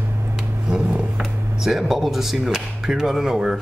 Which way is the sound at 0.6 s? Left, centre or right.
Centre.